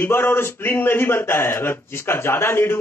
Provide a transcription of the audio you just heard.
Liver और spleen में भी बनता है। अगर जिसका ज्यादा नीड।